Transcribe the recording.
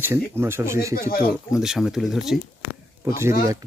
আমরা সরাসরি সেই চিত্র আপনাদের সামনে তুলে ধরছি। প্রতিদিকে এক।